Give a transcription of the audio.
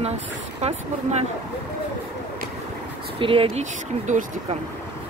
У нас пасмурно, с периодическим дождиком.